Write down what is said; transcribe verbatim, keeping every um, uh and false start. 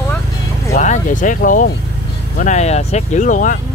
Quá trời sét luôn. Bữa nay sét dữ luôn á.